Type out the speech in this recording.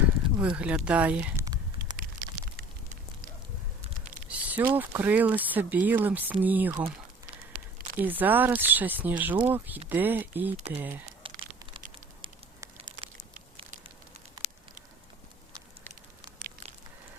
Виглядає. Все вкрилося білим снігом. І зараз ще сніжок йде і йде.